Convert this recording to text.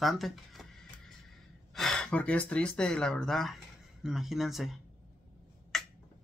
Bastante. Porque es triste, la verdad. Imagínense.